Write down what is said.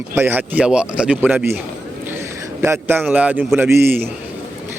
Sampai hati awak tak jumpa Nabi. Datanglah jumpa Nabi.